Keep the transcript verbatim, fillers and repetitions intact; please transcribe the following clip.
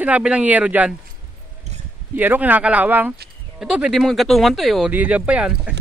Sinabi ng yero dyan. Yero kinakalawang. Ito, pwede mong gatungan to eh. Oh, liliyab pa yan.